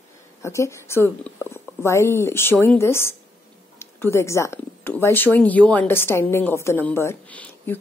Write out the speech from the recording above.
Okay, so while showing this to the exam, while showing your understanding of the number, you